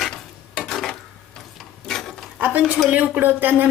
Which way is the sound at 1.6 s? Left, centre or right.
Centre.